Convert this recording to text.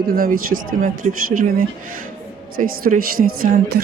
Навіть 6 метрів ширини. Це історичний центр.